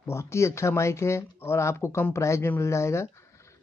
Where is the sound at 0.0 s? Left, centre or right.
Left.